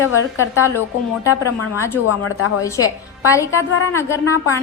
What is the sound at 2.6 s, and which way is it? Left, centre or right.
A woman's voice, centre.